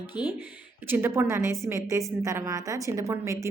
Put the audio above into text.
చింతపండు అనేసి మెత్తేసిన తర్వాత చింతపండు మెత్తి.